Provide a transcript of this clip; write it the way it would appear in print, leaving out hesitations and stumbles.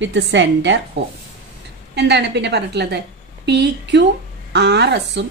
With centre O. എന്താണ് പിന്നെ പറഞ്ഞിട്ടുള്ളത്? PQ RSും.